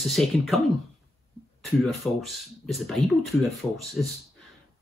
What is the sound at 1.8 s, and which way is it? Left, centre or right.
Speech, centre.